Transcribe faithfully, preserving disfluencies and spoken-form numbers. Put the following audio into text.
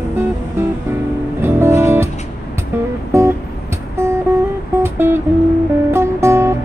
(no speech)